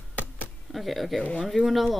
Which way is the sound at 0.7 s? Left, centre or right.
Centre.